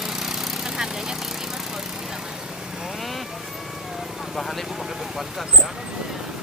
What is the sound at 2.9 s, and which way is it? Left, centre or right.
Vehicle, centre.